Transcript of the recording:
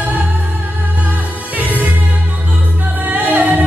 Y siento tus caderas.